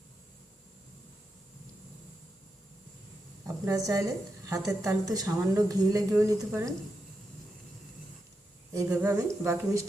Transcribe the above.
আপনারা চাইলে হাতের তালুতে সামান্য ঘি লাগিয়েও নিতে পারেন। এইভাবে আমি বাকি মিষ্টি।